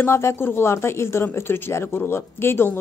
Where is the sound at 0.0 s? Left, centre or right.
Left.